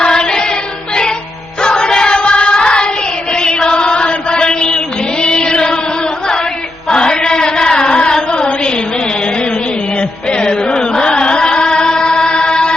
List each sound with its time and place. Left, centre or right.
0.0 s choir: left
1.6 s choir: left
3.3 s chant: left
6.9 s chant: left
10.0 s music: left